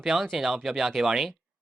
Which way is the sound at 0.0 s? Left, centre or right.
Centre.